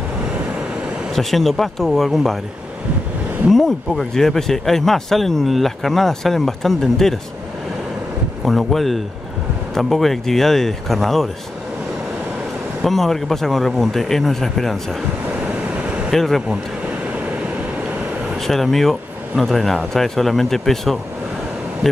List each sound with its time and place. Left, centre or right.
1.1 s speech: centre
3.4 s speech: centre
8.5 s speech: centre
12.8 s speech: centre
15.4 s vehicle: centre
16.1 s speech: centre
18.4 s speech: centre